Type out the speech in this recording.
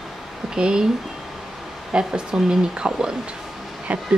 Okay, have so many colors. Have.